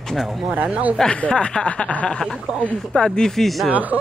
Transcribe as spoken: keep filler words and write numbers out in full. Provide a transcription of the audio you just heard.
Não. Morar não, vida. Não tem como. Tá difícil. Não.